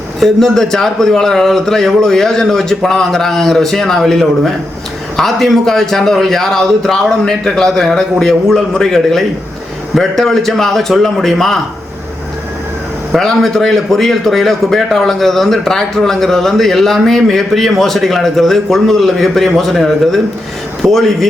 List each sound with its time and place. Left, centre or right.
0.2 s a man's voice: centre
13.1 s a man's voice: centre